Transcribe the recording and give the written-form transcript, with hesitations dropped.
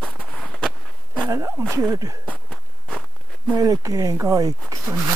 Täällä on syöty melkein kaikki.